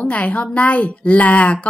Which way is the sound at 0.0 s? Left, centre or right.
Left.